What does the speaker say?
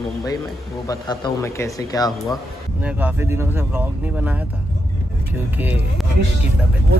मुंबई में, वो बताता हूँ मैं कैसे क्या हुआ। मैं काफ़ी दिनों से व्लॉग नहीं बनाया था क्योंकि की तबीयत।